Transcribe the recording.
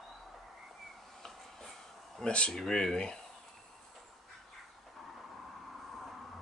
Messy, really.